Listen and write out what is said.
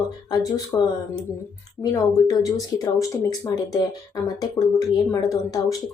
ಆ ಜ್ಯೂಸ್ ಮೀನು ಹೋಗ್ಬಿಟ್ಟು ಜ್ಯೂಸ್ಗೆ ಈ ಥರ ಔಷಧಿ ಮಿಕ್ಸ್ ಮಾಡಿದ್ದೆ, ನಮ್ಮ ಅತ್ತೆ ಕುಡಿದ್ಬಿಟ್ರು ಏನು ಮಾಡೋದು ಅಂತ ಔಷಧಿ.